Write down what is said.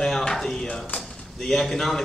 Out the economic.